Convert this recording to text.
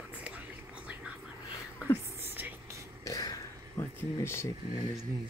Slowly falling off of me. I'm shaking. My team is shaking on his knees.